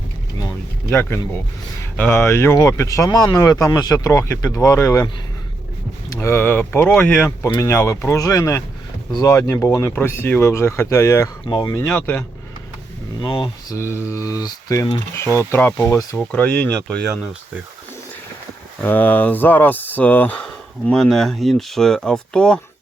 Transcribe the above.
Ну, як він був. Його підшаманили, там ще трохи підварили пороги, поміняли пружини задні, бо вони просіли вже, хоча я їх мав міняти. Ну, з тим, що трапилось в Україні, то я не встиг. Зараз у мене інше авто.